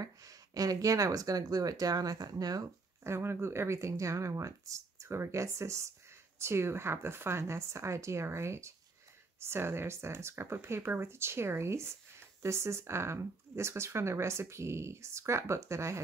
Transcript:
And again, I was going to glue it down. I thought, no, I don't want to glue everything down. I want whoever gets this to have the fun. That's the idea, right? So there's the scrapbook paper with the cherries. This was from the recipe scrapbook that I had.